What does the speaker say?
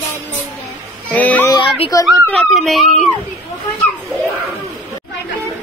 ए अभी कौन उतराते नहीं।